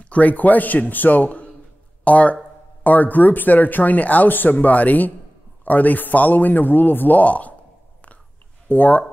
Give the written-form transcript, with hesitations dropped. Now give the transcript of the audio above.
Great question. So are groups that are trying to oust somebody, are they following the rule of law? Or